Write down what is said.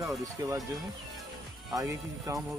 और इसके बाद जो है आगे की काम होगा।